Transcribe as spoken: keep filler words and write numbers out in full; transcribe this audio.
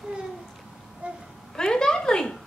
Play with Adley.